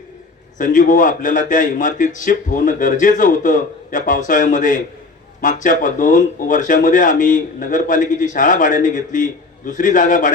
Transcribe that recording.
संजीव भाऊ, आपल्याला त्या इमारतीत शिफ्ट होणं गरजेचं होतं. त्या पावसाळ्यामध्ये मागच्या 2 वर्षामध्ये आम्ही नगरपालिकेची शाळा भाड्याने घेतली, दुसरी जागा भाड्याने.